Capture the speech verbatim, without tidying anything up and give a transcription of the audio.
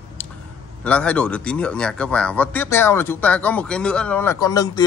Là thay đổi được tín hiệu nhạc cấp vào. Và tiếp theo là chúng ta có một cái nữa, đó là con nâng tiếng.